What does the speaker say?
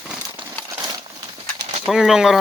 성명할.